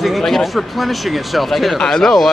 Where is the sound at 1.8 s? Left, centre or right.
Centre.